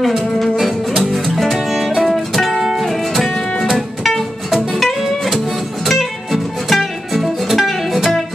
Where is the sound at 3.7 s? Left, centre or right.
Centre.